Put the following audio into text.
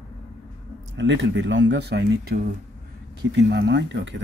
A little bit longer, so I need to keep in my mind. Okay.